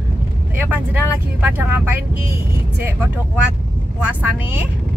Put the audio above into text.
Ya panjenengan lagi pada ngapain ki? Ijek padha kuat puasane.